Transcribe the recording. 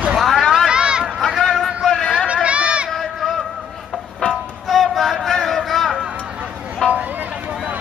महाराज, अगर उस पर रहम कर दिया जाए तो बेहतर होगा।